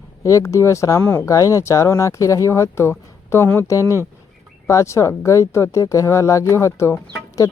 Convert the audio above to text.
એક દિવસ રામુ ગાયને ચારો નાખી રહ્યો હતો તો હું તેની પાછળ ગઈ તો તે કહેવા લાગ્યો હતો કે.